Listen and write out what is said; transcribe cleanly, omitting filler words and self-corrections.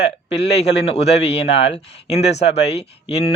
பிள்ளைகளின் உதவியினால் இந்த சபை இன்னும்.